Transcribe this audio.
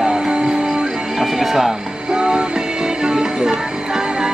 Masuk Islam. Gitu.